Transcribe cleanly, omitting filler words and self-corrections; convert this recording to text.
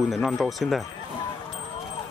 Ntawm no nrau xwb ntag.